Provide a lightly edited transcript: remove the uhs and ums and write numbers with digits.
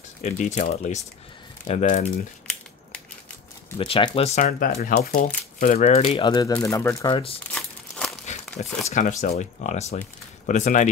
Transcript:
In detail, at least. And then the checklists aren't that helpful for the rarity other than the numbered cards. It's kind of silly, honestly. But it's a 90.